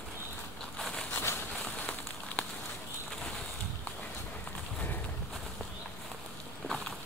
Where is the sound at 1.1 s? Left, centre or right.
Left.